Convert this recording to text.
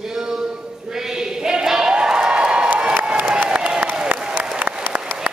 2, 3, hip hip!